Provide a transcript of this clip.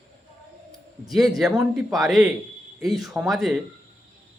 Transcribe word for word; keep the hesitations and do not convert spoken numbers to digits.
যে যেমনটি পারে এই সমাজে।